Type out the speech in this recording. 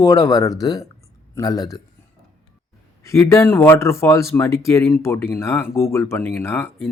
வர்றது நல்லது. Hidden water falls மடிக்கேரின்னு போட்டிங்கன்னா, கூகுள் பண்ணிங்கன்னா.